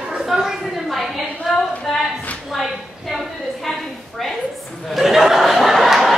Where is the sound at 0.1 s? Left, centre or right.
Centre.